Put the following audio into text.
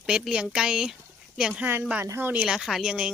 เป็ดเลี้ยงไก่เลี้ยงห่านบ้านเฮานี่แหละค่ะเลี้ยง